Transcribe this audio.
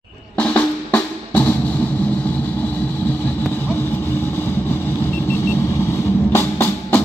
(no speech)